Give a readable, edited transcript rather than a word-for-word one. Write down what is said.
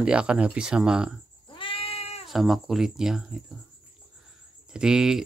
Nanti akan habis sama kulitnya itu. Jadi